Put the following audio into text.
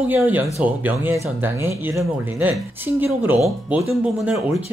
15개월 연속 명예의 전당에 이름을 올리는 신기록으로 모든 부문을 all.